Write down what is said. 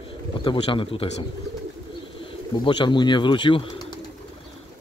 A te bociany tutaj są. Bo bocian mój nie wrócił.